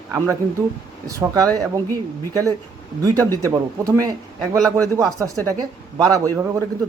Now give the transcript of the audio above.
আমরা কিন্তু সকালে এবং কি বিকালে দুই টাইম দিতে পারবো। প্রথমে একবেলা করে দেবো, আস্তে আস্তে এটাকে বাড়াবো। এইভাবে করে কিন্তু।